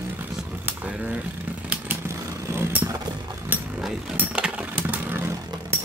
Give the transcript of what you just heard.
It's looking better. Oh, wait.